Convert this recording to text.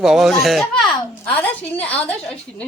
বাবা হচ্ছে। আমাদের সিনে, আমাদের।